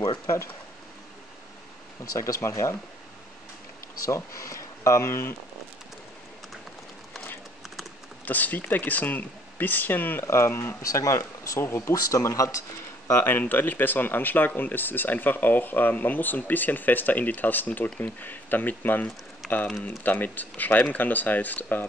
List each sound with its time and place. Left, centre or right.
0.0 s speech: left
2.1 s speech: left
4.0 s speech: left
8.3 s speech: left
10.2 s speech: left
10.5 s speech: left
10.8 s speech: left
11.6 s speech: left
11.9 s speech: left
13.2 s speech: left